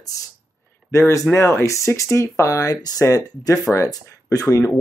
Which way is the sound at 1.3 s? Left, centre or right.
Left.